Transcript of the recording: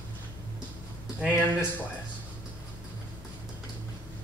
And this class.